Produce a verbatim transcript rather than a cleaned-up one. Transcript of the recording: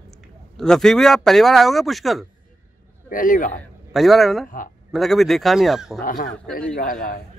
रफ़ीक भी आप पहली बार आए होगे पुष्कर? पहली बार। पहली बार आए हो ना? हाँ। मैंने कभी देखा नहीं आपको। हाँ हाँ, पहली बार आए।